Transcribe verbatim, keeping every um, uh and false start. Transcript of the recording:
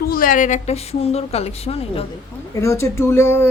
Two লেয়ারের একটা সুন্দর কালেকশন, এটাও দেখুন। এটা হচ্ছে টু।